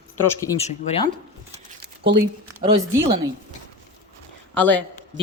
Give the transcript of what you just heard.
Трошки інший варіант, коли розділений, але